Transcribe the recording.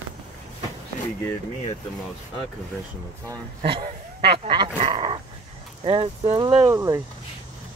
She be getting me at the most unconventional times. Absolutely.